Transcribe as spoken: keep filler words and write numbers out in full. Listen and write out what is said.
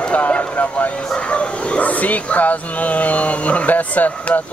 Tentar gravar isso. Se caso não, não der certo pra tu.